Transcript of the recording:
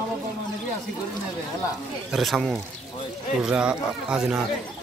Resamu, Rajnath.